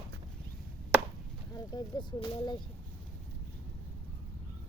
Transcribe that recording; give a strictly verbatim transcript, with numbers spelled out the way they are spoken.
আর কয়েকটা শুনলে লাইছে।